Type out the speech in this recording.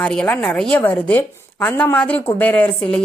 மாதிரியெல்லாம் நிறைய வருது. அந்த மாதிரி குபேரர் சிலை.